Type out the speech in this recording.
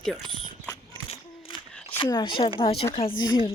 Gidiyoruz. Şimdi arkadaşlar daha çok az yürüyoruz.